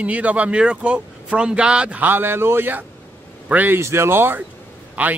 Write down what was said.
Need of a miracle from God. Hallelujah. Praise the Lord. I